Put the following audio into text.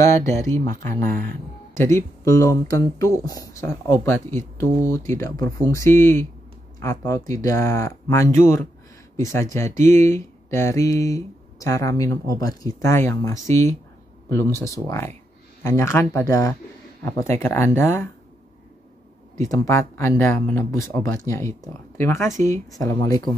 Dari makanan. Jadi belum tentu obat itu tidak berfungsi atau tidak manjur. Bisa jadi dari cara minum obat kita yang masih belum sesuai. Tanyakan pada apoteker Anda di tempat Anda menebus obatnya itu. Terima kasih. Assalamualaikum.